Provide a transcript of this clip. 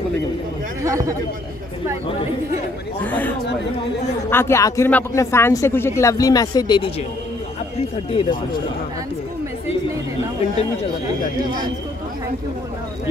आखिर में आप अपने फैन से कुछ एक लवली मैसेज दे दीजिए। आप प्लीज हटिए इधर से थोड़ा। फैंस को मैसेज नहीं देना, इंटरव्यू चल रहा है। फैंस को तो thank you बोलना होता है।